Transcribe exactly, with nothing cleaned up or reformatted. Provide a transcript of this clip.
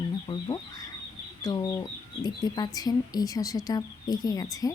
রান্না করব। তো দেখতে পাচ্ছেন এই শসাটা পেকে গেছে।